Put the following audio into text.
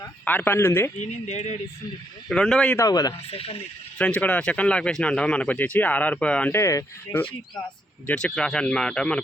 ఆరు పనులు ఉంది. ఈనింది, ఏడేడు ఇస్తుంది ఇప్పుడు. రెండవ ఈతావు కదా? సెకండ్. ఫ్రెండ్స్, ఇక్కడ సెకండ్ లాక్టేషన్ అంటాం మనకు వచ్చేసి ఆర్ఆర్ అంటే Jersey cross. Jersey cross అన్నమాట మనకు.